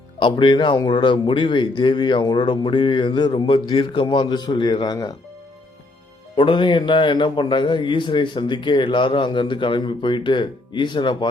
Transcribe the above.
அப்படின்னு அவங்களோட முடிவை, தேவி அவங்களோட முடிவை வந்து ரொம்ப தீர்க்கமாக வந்து சொல்லிடுறாங்க. உடனே என்ன பண்றாங்க, ஈசனை சந்திக்க எல்லாரும் அங்கேருந்து கிளம்பி போயிட்டு ஈசனை